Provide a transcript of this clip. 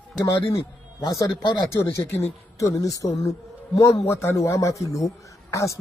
Tí máa rí nì, wàá sọ di powder tí ò ní ṣe kíni, tí ò ní ní stone nú. Warm water ni wàá máa fi lò ó. As.